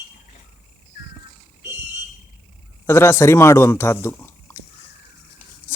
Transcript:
ಅದರ ಸರಿ ಮಾಡುವಂತಹದ್ದು.